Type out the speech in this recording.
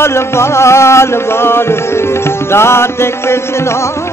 বল বল Radhe Krishna.